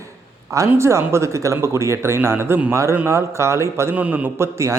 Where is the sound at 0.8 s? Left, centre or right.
Right.